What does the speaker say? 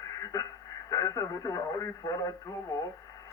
Da ist er mit dem Audi 200 Turbo.